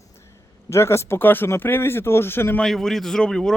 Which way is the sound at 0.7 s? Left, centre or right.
Left.